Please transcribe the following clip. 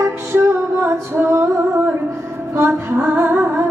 100 বছর কথা।